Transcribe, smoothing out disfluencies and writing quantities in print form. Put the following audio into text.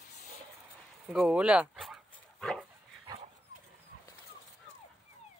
Гуля.